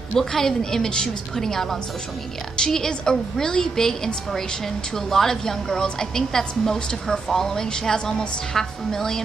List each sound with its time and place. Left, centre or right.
0.1 s a woman's voice: centre